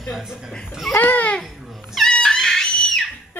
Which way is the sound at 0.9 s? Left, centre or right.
Left.